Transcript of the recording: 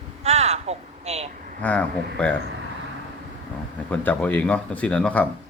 568 568เอาให้คนจับเอาเองเนาะจังซี่แหละเนาะครับ